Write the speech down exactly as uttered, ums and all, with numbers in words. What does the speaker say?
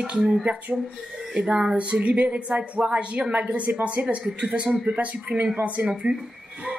Qui nous perturbent, et ben se libérer de ça et pouvoir agir malgré ses pensées, parce que de toute façon on ne peut pas supprimer une pensée non plus.